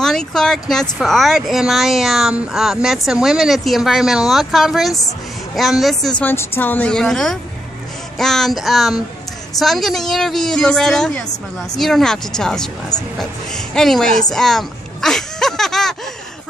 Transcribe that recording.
Lonnie Clark, Nuts for Art, and I am met some women at the Environmental Law Conference, and this is, why don't you tell them that you're Loretta. And so I'm going to interview Houston? Loretta. Yes, my last name. You don't have to tell us your last name, but anyways,